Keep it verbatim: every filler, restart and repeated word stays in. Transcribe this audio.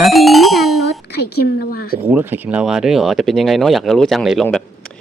อันนี้น่าจะรสไข่เค็มละวา โอ้โหรสไข่เค็มลาวาด้วยเหรอ จะเป็นยังไงเนาะอยากจะรู้จังไหนลองแบบ